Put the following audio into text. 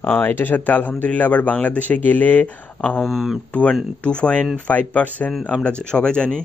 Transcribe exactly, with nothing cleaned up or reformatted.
এটার সাথে আলহামদুলিল্লাহ আবার বাংলাদেশে গেলে two one two point five percent আমরা সবাই জানি।